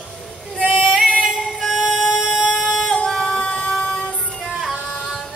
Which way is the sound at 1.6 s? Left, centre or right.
Centre.